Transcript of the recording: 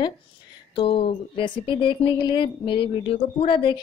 तो रेसिपी देखने के लिए मेरे वीडियो को पूरा देखें।